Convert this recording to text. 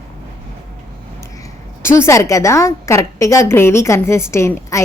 చూసారు కదా, కరెక్ట్గా గ్రేవీ కన్సిస్టెంట్.